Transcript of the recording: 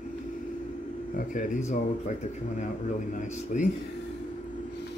Okay, these all look like they're coming out really nicely.